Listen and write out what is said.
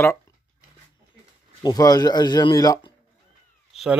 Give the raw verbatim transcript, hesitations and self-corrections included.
مفاجأة جميلة.